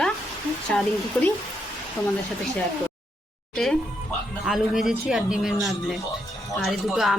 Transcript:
সারাদিন কী করি তোমাদের সাথে শেয়ার করতে। আলু ভেজেছি আর ডিমের মাবলে, আর এই দুটো আম।